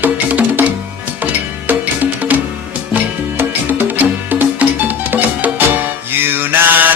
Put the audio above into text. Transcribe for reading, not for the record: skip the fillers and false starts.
You not.